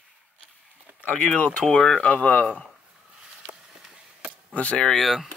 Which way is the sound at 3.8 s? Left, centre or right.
Centre.